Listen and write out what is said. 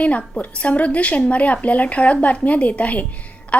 नागपूर. समृद्धी शेनमारे आपल्याला ठळक बातम्या देत आहे.